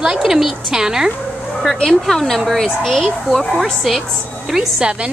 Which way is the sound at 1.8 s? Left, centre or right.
Centre.